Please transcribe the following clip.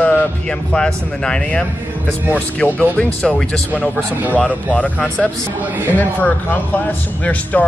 PM class and the 9 a.m. That's more skill building, so we just went over some Baratoplata concepts. And then for our comp class, we're